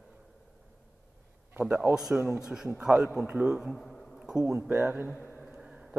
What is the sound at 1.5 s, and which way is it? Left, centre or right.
Speech, right.